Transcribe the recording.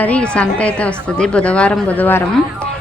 ఈ సంత అయితే వస్తుంది బుధవారం బుధవారం.